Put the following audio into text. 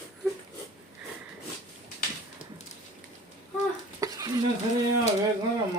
Mesela ya ver.